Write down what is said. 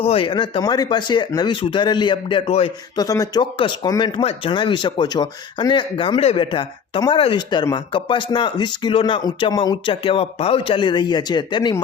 હોય અને તમારી પાસે નવી સુધારેલી અપડેટ હોય તો તમે ચોક્કસ કોમેન્ટમાં જણાવી શકો છો. અને ગામડે બેઠા તમારા વિસ્તારમાં કપાસના 20 કિલોના ઊંચામાં ઊંચા કેવા ભાવ ચાલી રહ્યા છે તેની.